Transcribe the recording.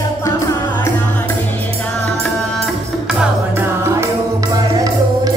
पहाड़ा डेरा। पवन आयो पर।